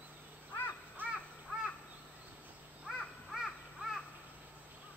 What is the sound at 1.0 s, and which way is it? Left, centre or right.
Crow, right.